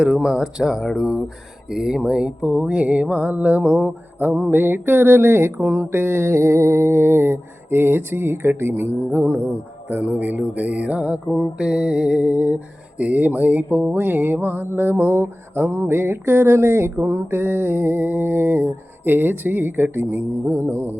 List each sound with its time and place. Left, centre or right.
0.0 s speech: centre
1.7 s mantra: centre; by 9.4 s right
9.9 s mantra: right